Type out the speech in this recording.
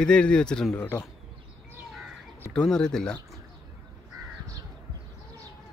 ഇത് എഴുതി വെച്ചിട്ടുണ്ട് കേട്ടോ, കിട്ടുമെന്നറിയത്തില്ല.